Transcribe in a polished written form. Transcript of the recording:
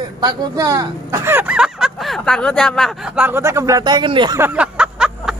Takutnya. Takutnya apa? Takutnya kebelatengan ya.